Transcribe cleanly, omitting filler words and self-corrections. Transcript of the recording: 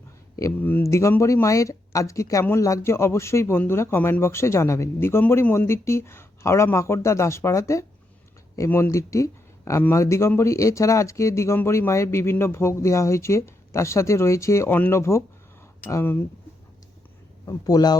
দিগম্বরী মায়ের আজকে কেমন লাগছে অবশ্যই বন্ধুরা কমেন্ট বক্সে জানাবেন। দিগম্বরী মন্দিরটি হাওড়া মাকড়দা দাসপাড়াতে এই মন্দিরটি। দিগম্বরী, এছাড়া আজকে দিগম্বরী মায়ের বিভিন্ন ভোগ দেওয়া হয়েছে, তার সাথে রয়েছে অন্নভোগ, পোলাও।